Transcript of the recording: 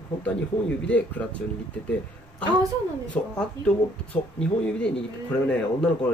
本当は2本指でクラッチを握ってて、ああ、そうなんですか。そう、あって思って、そう、2本指で握って、これはね、女の子。